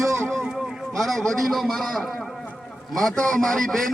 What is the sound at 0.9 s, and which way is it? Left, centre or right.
A man's voice, centre.